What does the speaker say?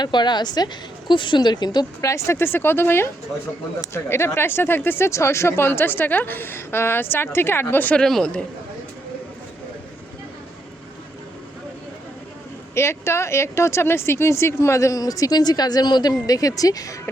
করা আছে, খুব সুন্দর কিন্তু। প্রাইস থাকতেছে কত ভাইয়া? 650 টাকা। এটা প্রাইসটা থাকতেছে 650 টাকা, 4 থেকে 8 বছরের মধ্যে। একটা হচ্ছে আপনার সিকুয়েন্সি কাজের মধ্যে দেখেছি।